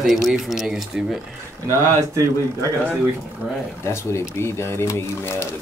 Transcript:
Stay away from niggas, stupid. Nah, I stay away. I gotta stay away from the grind. That's what it be, down. They make you mad at the